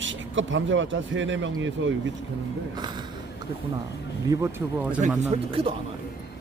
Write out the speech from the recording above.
실컷 밤새봤자 세네 명이서 여기 찍혔는데. 그랬구나. 리버튜브 어제 만났는데. 설득해도 안 와요.